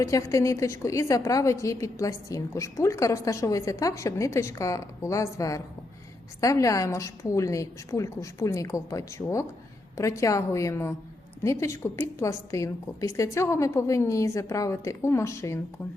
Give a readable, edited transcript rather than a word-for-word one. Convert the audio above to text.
Протягти ниточку і заправити її під пластинку. Шпулька розташовується так, щоб ниточка була зверху. Вставляємо шпульку в шпульний ковпачок, протягуємо ниточку під пластинку. Після цього ми повинні її заправити у машинку.